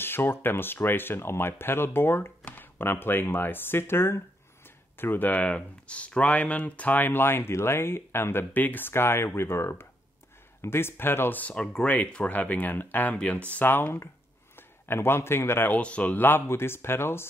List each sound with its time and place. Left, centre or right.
0.0 s speech: left
11.4 s speech: left
15.7 s speech: left